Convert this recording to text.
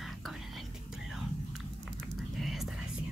Como en el título, le voy a estar haciendo.